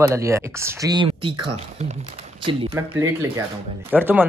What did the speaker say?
वाला लिया है, एक्सट्रीम तीखा चिल्ली। मैं प्लेट लेके आता हूँ पहले। यार तुम।